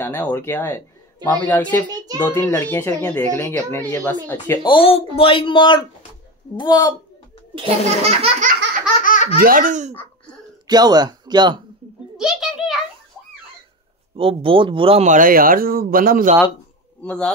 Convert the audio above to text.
जाना है और क्या है, वहाँ पे जाकर सिर्फ दो तीन लड़कियां शड़कियां देख लेंगे अपने लिए बस अच्छी है। ओ भाई मार यार, क्या हुआ क्या? वो बहुत बुरा मारा है यार बंदा, मजाक मजाक।